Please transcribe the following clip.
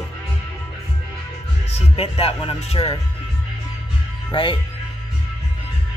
She bit that one, I'm sure. Right?